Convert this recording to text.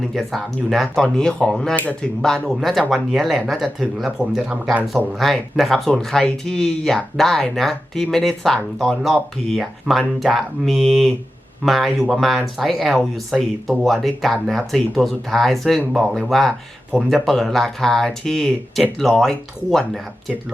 173 อยู่นะ ตอนนี้ของน่าจะถึงบ้านโอมน่าจะวันนี้แหละน่าจะถึงแล้วผมจะทำการส่งให้นะครับ ส่วนใครที่อยากได้นะ ที่ไม่ได้สั่งตอนรอบ pre อ่ะมันจะมีมาอยู่ประมาณไซส์ L อยู่ 4 ตัวด้วยกันนะครับ 4 ตัวสุดท้าย ซึ่งบอกเลยว่าผมจะเปิดราคาที่ 700ถ้วนนะครับ